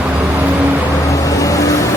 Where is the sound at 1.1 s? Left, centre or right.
Left.